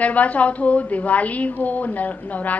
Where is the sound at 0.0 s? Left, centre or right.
Left.